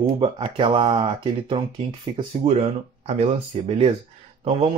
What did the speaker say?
Derruba aquele tronquinho que fica segurando a melancia, beleza? Então vamos.